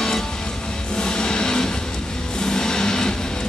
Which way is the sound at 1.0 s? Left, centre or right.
Centre.